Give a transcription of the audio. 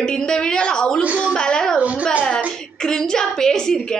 But இந்த வீடியோவில் அவளுக்கும் மேலே நான் ரொம்ப கிரிஞ்சாக பேசியிருக்கேன்.